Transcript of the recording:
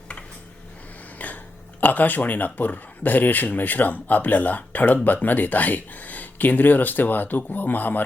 आकाशवाणी नागपूर, धैर्यशील मेश्राम आपल्याला ठळक बातम्या देत आहे. केंद्रीय रस्ते वाहतूक व महामार्ग.